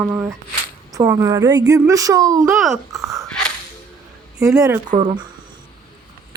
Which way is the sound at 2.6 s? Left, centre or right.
Centre.